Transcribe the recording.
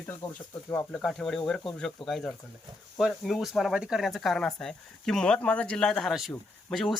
करू शकतो किंवा आपलं काठेवाडी वगैरे करू शकतो, काहीच अडचण नाही. पण मी उस्मानाबादी करण्याचं कारण असं आहे की मुळात माझा जिल्हा आहे धाराशिव, म्हणजे.